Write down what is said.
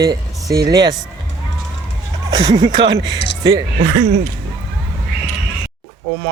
ซีเรียส ก่อนซี โอม